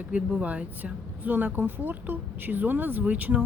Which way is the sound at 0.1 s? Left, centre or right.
Right.